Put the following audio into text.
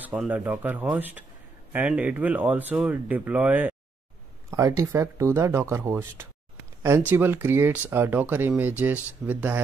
On the Docker host, and it will also deploy artifact to the Docker host. Ansible creates a Docker images with the